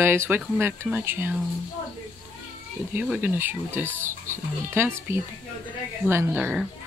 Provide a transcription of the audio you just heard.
Guys, welcome back to my channel. Today we're gonna show this 10-speed blender.